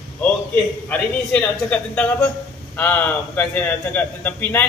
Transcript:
Okey, hari ni saya nak bercakap tentang apa? Bukan saya nak cakap tentang P9.